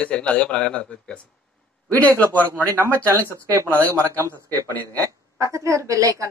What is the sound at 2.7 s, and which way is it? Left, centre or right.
Speech, right.